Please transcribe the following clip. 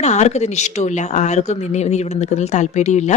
ആർക്കും ഇതിന് ഇഷ്ടമില്ല, ആർക്കും നീ ഇവിടെ നിൽക്കുന്നതിൽ താല്പര്യമില്ല.